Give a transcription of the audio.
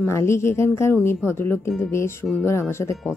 মালিক এখানকার উনি ভদ্রলোক কিন্তু বেশ সুন্দর, আমার সাথে।